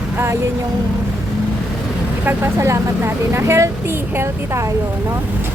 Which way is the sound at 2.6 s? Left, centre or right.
Right.